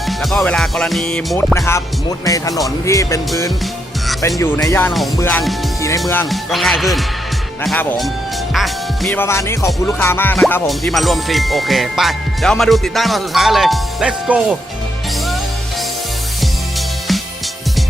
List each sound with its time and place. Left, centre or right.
0.0 s music: centre
1.5 s speech: centre
6.0 s music: centre